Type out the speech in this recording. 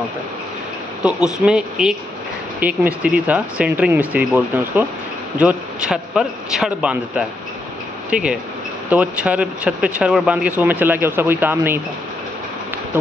पे। तो उसमें एक मिस्त्री था, सेंटरिंग मिस्त्री बोलते हैं उसको, जो छत पर छड़ बांधता है, ठीक है। तो वो छत पे छड़ वड़ बांध के सुबह में चला गया, उसका कोई काम नहीं था। तो।